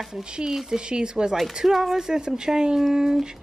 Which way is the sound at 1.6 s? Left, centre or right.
Centre.